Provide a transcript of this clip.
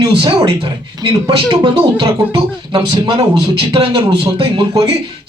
ನ್ಯೂಸೇ ಹೊಡಿತಾರೆ. ನೀನು ಫಸ್ಟ್ ಬಂದು ಉತ್ತರ ಕೊಟ್ಟು ನಮ್ಮ ಸಿನಿಮಾನ ಉಳಿಸು, ಚಿತ್ರರಂಗನ ಉಳಿಸು ಅಂತ ಈ ಮೂಲಕವಾಗಿ.